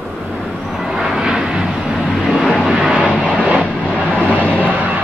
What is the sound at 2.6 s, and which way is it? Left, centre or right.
Music, centre.